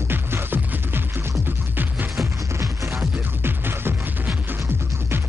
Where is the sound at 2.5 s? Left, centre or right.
Right.